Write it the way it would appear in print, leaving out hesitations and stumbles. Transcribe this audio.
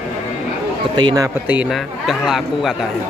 Betina-betina udah laku katanya.